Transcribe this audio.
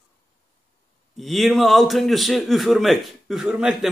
26.sı üfürmek. Üfürmek.